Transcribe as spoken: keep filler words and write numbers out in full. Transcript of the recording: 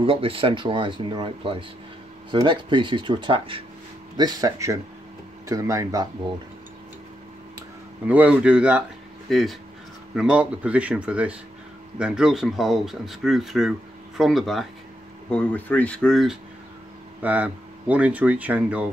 We've got this centralised in the right place. So the next piece is to attach this section to the main backboard. And the way we'll do that is I'm going to mark the position for this, then drill some holes and screw through from the back, probably with three screws, um, one into each end of.